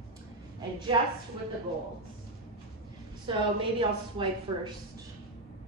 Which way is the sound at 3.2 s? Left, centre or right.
Centre.